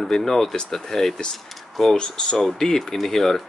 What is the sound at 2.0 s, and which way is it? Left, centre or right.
Speech, centre.